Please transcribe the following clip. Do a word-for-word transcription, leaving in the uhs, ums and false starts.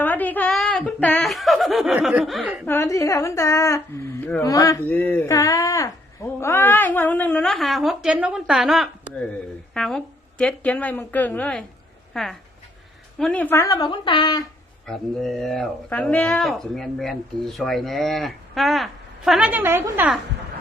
สวัสดีค่ะ คุณตา สวัสดีค่ะคุณตา เออหวัดดี ค่ะโอ้ยงวดวันหนึ่งเนาะหาหกเจ็ดเนาะคุณตาเนาะ เออ หาหกเจ็ดเขียนไว้มังเกิงเลย ค่ะวันนี้ฝันแล้วบอกคุณตา พันแล้ว ฝันแล้ว จักสิแม่นแม่นตีซอยแน่ ค่ะฝันว่าจังไหนคุณตา